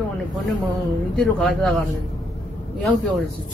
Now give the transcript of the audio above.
병원에 보내면 이대로 가다가는 요양병원에서.